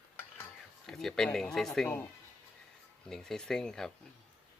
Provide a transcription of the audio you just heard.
ก็สิไปนึ่งใส่ซึ่ง นึ่งใส่ซึ่งครับ